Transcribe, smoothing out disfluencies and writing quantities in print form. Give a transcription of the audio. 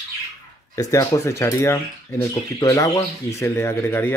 Este ajo se echaría en el coquito del agua y se le agregaría.